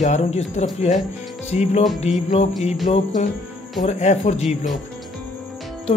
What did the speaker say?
जा रहा हूँ, जिस तरफ जो है C block, D block, E block और F और जी ब्लॉक। तो।